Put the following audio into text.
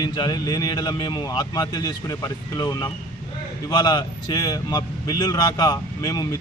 లేని యెడల మేము ఆత్మహత్యలు చేసుకునే పరిస్థితిలో ఉన్నాం. ఇవాళ మా బిల్లులు రాక మేము.